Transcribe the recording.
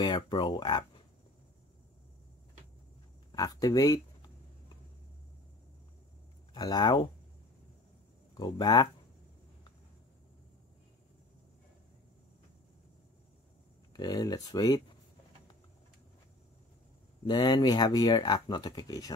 Pro app. Activate, allow, go back. Okay, let's wait. Then we have here app notification.